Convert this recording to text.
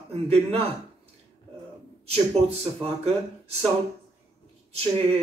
Îndemna ce pot să facă sau ce.